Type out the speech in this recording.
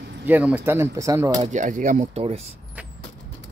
Lleno, me están empezando a llegar motores.